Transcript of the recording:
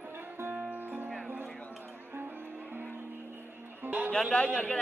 Nhìn đây, nhìn cái.